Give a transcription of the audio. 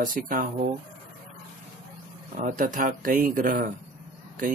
राशिका हो तथा कई ग्रह।